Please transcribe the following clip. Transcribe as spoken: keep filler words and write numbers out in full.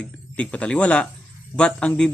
tigpataliwala, but ang